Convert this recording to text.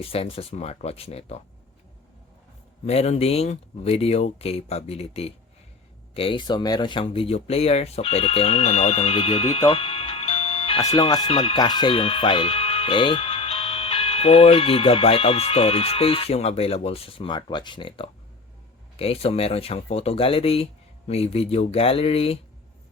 Send sa smartwatch na ito. Meron ding video capability. Okay, so meron siyang video player. So pwede kayong manood ng video dito. As long as magkasya yung file. Okay? 4 GB of storage space yung available sa smartwatch na ito. Okay, so meron siyang photo gallery, may video gallery.